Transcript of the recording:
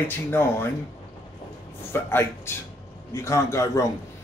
89 for 8. You can't go wrong.